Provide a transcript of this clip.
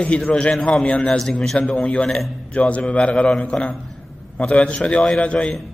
هیدروژن ها میان نزدیک می‌شن به اون یون، جاذبه برقرار می‌کنن. متوجه شدی آقای رجایی؟